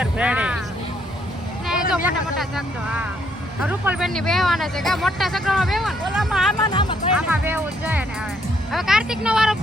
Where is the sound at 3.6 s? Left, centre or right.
Centre.